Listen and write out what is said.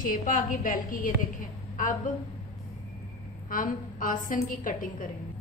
Shape आ गई bell की, ये देखें। अब हम आसन की कटिंग करेंगे।